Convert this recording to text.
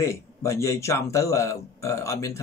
ទេបើនិយាយចំទៅអត់មាន។